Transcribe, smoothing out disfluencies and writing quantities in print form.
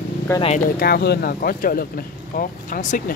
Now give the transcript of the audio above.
Cây này đời cao hơn là có trợ lực này, có thắng xích này.